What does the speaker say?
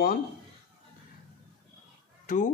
1 2।